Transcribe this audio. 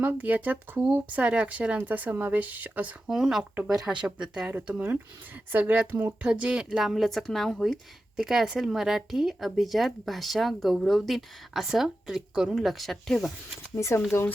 मग याच्यात खूप साऱ्या अक्षरांचा समावेश होऊन ऑक्टोबर हा शब्द तयार होतो. म्हणून सगळ्यात मोठं जे लांबलचक नाव होईल ते काय असेल? मराठी अभिजात भाषा गौरव दिन. असं ट्रिक करून लक्षात ठेवा. मी समजावून.